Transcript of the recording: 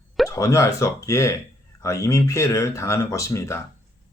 전혀 알 수 없기에 이민 피해를 당하는 것입니다.